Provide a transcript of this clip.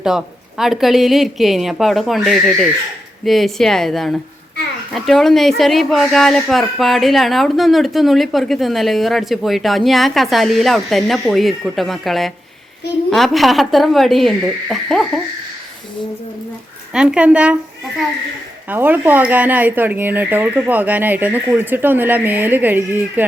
കേട്ടോ. അടുക്കളയിൽ ഇരിക്കേനി, അപ്പോൾ അവിടെ കൊണ്ടുപോയിട്ടിട്ടേ ദേഷ്യമായതാണ്. മറ്റോള് നഴ്സറി പോകാലെ പുറപ്പാടിലാണ്. അവിടെ നിന്നൊന്നും എടുത്ത് നുള്ളി പൊറുക്കി തിന്നല്ലേ, ഈറടിച്ച് പോയിട്ടോ. ഇനി ആ കസാലിയിൽ അവിടെ തന്നെ പോയി ഇരിക്കൂട്ടോ മക്കളെ. ആ പാത്രം പടിയുണ്ട്. എനിക്കെന്താ, അവള് പോകാനായി തുടങ്ങിയാണ് കേട്ടോ. അവൾക്ക് പോകാനായിട്ട് ഒന്ന് കുളിച്ചിട്ടൊന്നുമില്ല, മേല് കഴുകിയിരിക്കുകയാണ്.